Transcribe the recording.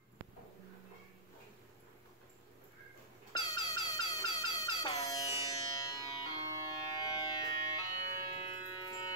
(no speech)